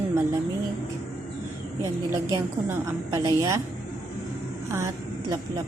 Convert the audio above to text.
Malamig. Yan, nilagyan ko ng ampalaya at laplap.